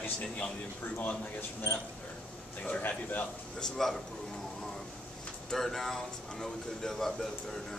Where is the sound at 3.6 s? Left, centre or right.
Centre.